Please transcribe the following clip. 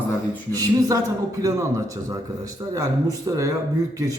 Diye düşünüyorum. Şimdi zaten o planı anlatacağız arkadaşlar. Yani Muslera'ya büyük geç.